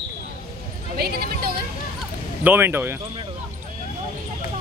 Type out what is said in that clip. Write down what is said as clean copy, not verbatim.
भाई कितने मिनट हो गए? 2 मिनट हो गए।